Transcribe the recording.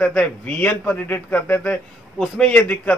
थे, VN पर edit करते थे, उसमें ये दिक्कत।